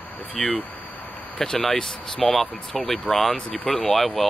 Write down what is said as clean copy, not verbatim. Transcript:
If you catch a nice smallmouth and it's totally bronze and you put it in the live well,